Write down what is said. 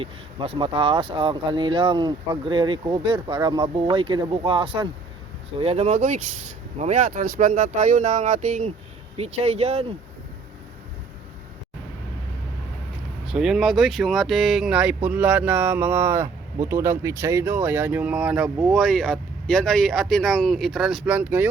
Mas mataas ang kanilang pagre-recover para mabuhay kinabukasan. So yan na mga gawiks. Mamaya transplant na tayo ng ating pichay dyan. So yun mga gawiks, yung ating naipunla na mga buto ng pichay, no. Ayan yung mga nabuhay at yan ay atin ang i-transplant ngayon.